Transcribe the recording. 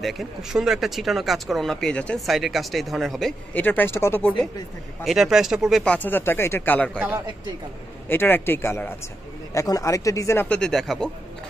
দেখেন খুব সুন্দর একটা ছিটানো কাজ করা ওড়না পেয়ে যাচ্ছেন। সাইডের কাজটা এই ধরনের হবে। এটার প্রাইসটা কত পড়বে? এটার প্রাইসটা পড়বে 5000 টাকা। এটার কালার কয়টা? এটার একটাই কালার আছে। এখন আরেকটা ডিজাইন আপনাদের দেখাবো।